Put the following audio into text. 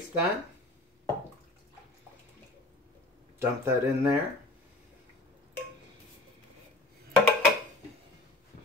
That. Dump that in there.